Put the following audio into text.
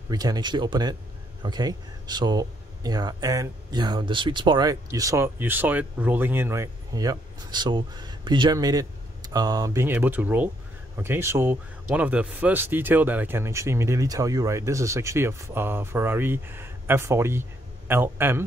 We can actually open it. Okay, so yeah, and yeah, the sweet spot, right? You saw it rolling in, right? Yep. So PGem made it being able to roll. Okay, so one of the first detail that I can actually immediately tell you, right, this is actually a Ferrari F40 LM.